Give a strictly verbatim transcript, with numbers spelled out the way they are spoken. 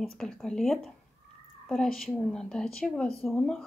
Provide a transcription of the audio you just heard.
Несколько лет. Выращиваю на даче, в вазонах.